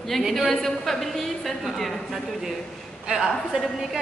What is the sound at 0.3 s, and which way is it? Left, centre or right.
Speech, centre.